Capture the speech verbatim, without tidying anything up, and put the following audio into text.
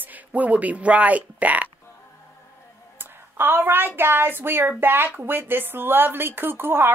We will be right back. All right, guys, we are back with this lovely Cuckoo.